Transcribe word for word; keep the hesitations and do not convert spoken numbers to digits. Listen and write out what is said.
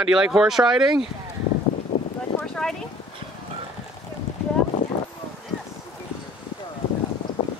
Do you like horse riding? You like horse riding? Yeah.